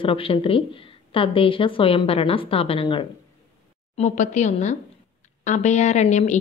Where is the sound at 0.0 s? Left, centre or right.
Left.